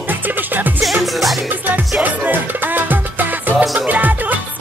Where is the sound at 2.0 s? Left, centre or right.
Right.